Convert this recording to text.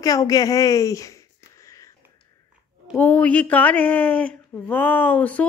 क्या हो गया है? ओ ये कार है, वाह सो।